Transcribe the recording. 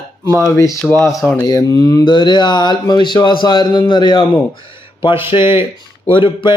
ആത്മവിശ്വാസമാണ്. എന്തൊരു ആത്മവിശ്വാസമായിരുന്നെന്നറിയാമോ? പക്ഷേ ഒരു